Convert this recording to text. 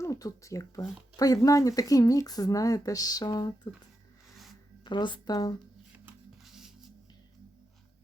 Ну, тут якби поєднання, такий мікс, знаєте, що тут просто.